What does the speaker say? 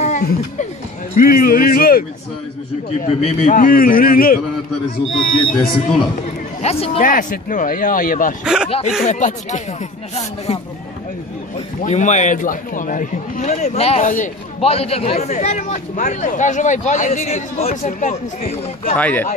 Utakmica između ekipe Mimi i Povratak mladih talenata, rezultat je 10-0. 10-0, ja je baš. Vidite me patike. I moje dlake. Ne, bolje da igraju. Kaže ovaj, bolje da igraju, izgube sad 15. Ajde.